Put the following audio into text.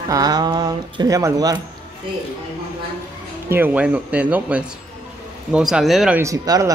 Ah, ¿qué se llama el lugar? Sí, Callejón Blanco. Qué bueno, usted, ¿no? Pues nos alegra visitarla.